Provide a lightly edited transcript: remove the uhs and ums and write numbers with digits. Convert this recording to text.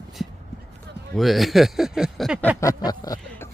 왜?